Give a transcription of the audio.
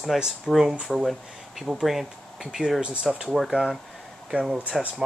Nice room for when people bring in computers and stuff to work on. Got a little test.